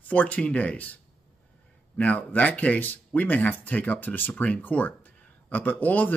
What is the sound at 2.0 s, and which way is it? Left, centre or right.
A man's voice, left.